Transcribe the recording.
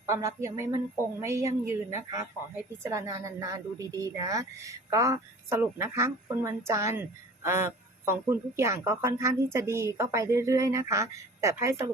ความรักยังไม่มั่นคงไม่ยั่งยืนนะคะ ขอให้พิจารณานานๆดูดีๆนะ ก็สรุปนะคะคนวันจันทร์ ของคุณทุกอย่างก็ค่อนข้างที่จะดีก็ไปเรื่อยๆนะคะ แต่ไพ่สรุป